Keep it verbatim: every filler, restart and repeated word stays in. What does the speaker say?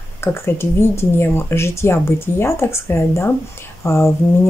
как сказать, видением житья-бытия, так сказать, да, в